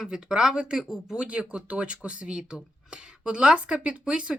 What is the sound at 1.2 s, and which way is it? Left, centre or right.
Speech, right.